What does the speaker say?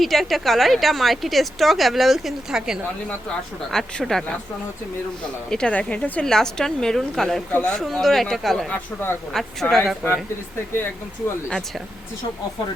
এটা একটা কালার, এটা মার্কেটে স্টক অ্যাভেলেবল কিন্তু থাকে না। অনলি মাত্র 800 টাকা। 800 টাকা। লাস্ট ওয়ান হচ্ছে মেরুন কালার। এটা দেখেন, এটা হচ্ছে last one maroon colour, খুব সুন্দর একটা কালার। 800 টাকা করে। 800 টাকা করে। 38 থেকে একদম 44। আচ্ছা। সব অফারে।